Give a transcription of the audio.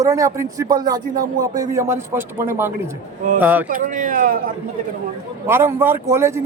ધોરણે આ પ્રિન્સિપલ રાજીનામું આપે એવી અમારી સ્પષ્ટપણે માંગણી છે. શું કારણે આત્મહત્યા કરવામાં આવી? વારંવાર કોલેજની.